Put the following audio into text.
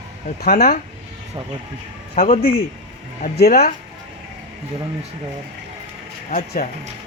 থানা? সাগরদিঘি। সাগরদিঘি। আর জেলা? জেলা মুর্শিদাবাদ। আচ্ছা।